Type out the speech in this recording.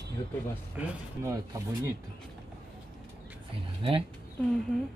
Eu tô bastante. Não, tá bonito. Né? Uhum.